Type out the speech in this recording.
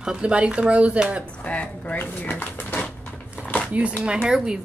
Hope nobody throws up. Back right here. Using my hair weave.